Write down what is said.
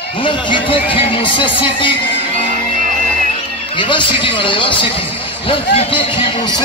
लड़की देखी मुँह से सीटी, এবার সিটি মারো, এবার সিটি। लड़की देखी मुँह से।